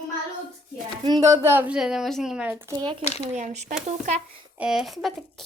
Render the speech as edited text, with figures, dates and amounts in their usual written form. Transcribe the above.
Malutkie. No dobrze, no może nie malutkie. Jak już mówiłam, szpatułka. Chyba tak.